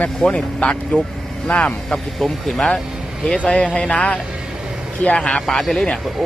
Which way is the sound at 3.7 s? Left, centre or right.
Left.